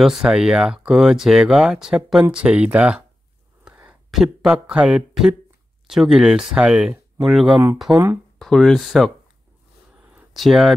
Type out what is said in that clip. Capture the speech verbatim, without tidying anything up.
요사야, 그 죄가 첫 번째이다. 핍박할 핍, 죽일 살, 물건품, 풀석. 지하.